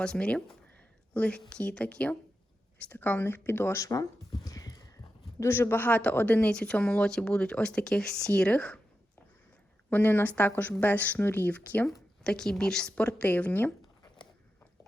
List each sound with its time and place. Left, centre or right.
0.0 s speech: centre; by 3.8 s left
3.8 s speech: left
4.4 s a sound: left
5.4 s speech: left; by 8.8 s centre
9.9 s speech: left
12.2 s speech: centre; by 13.7 s left